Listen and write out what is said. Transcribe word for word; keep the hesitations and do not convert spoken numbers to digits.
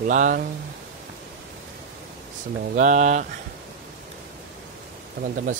Pulang. Semoga teman-teman.